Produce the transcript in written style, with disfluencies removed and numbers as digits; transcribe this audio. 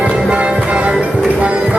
(no speech)